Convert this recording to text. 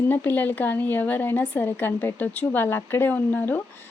చిన్న పిల్లలు కానీ ఎవరైనా సరే కనిపెట్టొచ్చు. వాళ్ళు అక్కడే ఉన్నారు.